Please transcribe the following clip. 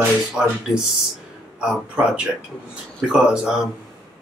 On this project, because.